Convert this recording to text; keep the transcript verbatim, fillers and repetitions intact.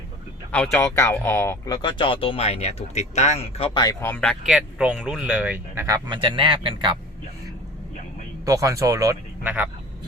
เอาจอเก่าออกแล้วก็จอตัวใหม่เนี่ยถูกติดตั้งเข้าไปพร้อม bracket ตรงรุ่นเลยนะครับ มันจะแนบกันกับ ตัวคอนโซลรถนะครับ